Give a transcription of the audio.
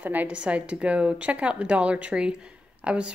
And I decided to go check out the Dollar Tree. I was